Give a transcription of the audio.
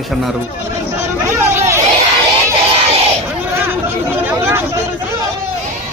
అన్నారు.